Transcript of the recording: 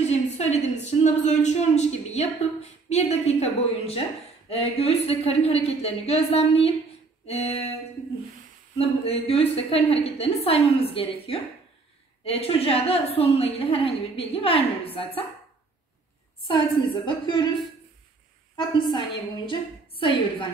Söylediğimiz için nabız ölçüyormuş gibi yapıp bir dakika boyunca göğüs ve karın hareketlerini gözlemleyip göğüs ve karın hareketlerini saymamız gerekiyor. Çocuğa da sonuna ilgili herhangi bir bilgi vermiyoruz zaten. Saatimize bakıyoruz. 60 saniye boyunca sayıyoruz.